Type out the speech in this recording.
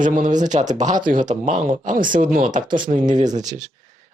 Вже можна визначати, багато його там, мало, але все одно так точно і не визначиш.